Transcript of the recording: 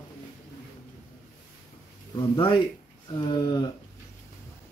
Prandaj.